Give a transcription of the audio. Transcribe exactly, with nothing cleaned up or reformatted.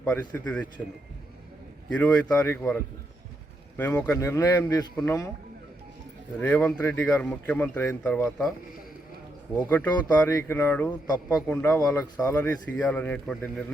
పరిస్థితి తెచ్చిండ్రు. ఇరవై తారీఖు వరకు మేము ఒక నిర్ణయం తీసుకున్నాము. రేవంత్ రెడ్డి గారు ముఖ్యమంత్రి అయిన తర్వాత ఒకటో తారీఖు నాడు తప్పకుండా వాళ్ళకు సాలరీస్ ఇవ్వాలనేటువంటి నిర్ణయం.